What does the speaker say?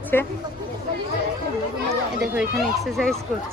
দেখো এখানে এক্সারসাইজ করছে।